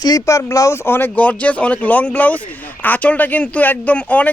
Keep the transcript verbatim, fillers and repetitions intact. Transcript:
Sleeper blouse, অনেক gorgeous, অনেক long blouse. আঁচলটা কিন্তু একদম অনেক।